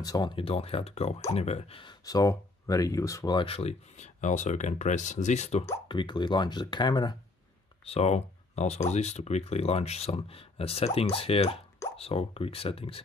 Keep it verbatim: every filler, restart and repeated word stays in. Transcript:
So on. You don't have to go anywhere. So very useful actually. Also you can press this to quickly launch the camera. So also this to quickly launch some uh, settings here. So quick settings.